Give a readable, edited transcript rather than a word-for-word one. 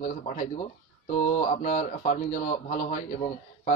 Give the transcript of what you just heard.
কাছে পাঠিয়ে দিব। তো আপনার ফার্মিং যেন ভালো হয় এবং।